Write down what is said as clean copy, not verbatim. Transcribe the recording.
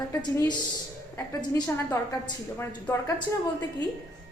একটা জিনিস আনার দরকার ছিল, মানে দরকার ছিল বলতে কি,